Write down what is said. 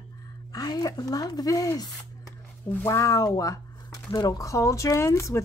I love this. Wow. Little cauldrons with